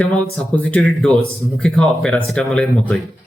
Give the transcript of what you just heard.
সাপোজিটরির dose মুখে খাওয়া প্যারাসিটামলের মতোই।